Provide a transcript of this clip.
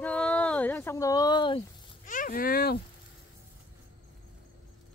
Thôi, xong rồi. Nào.